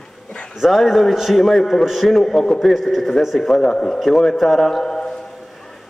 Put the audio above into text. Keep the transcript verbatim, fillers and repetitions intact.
Zavidovići imaju površinu oko petsto četrdeset kvadratnih kilometara.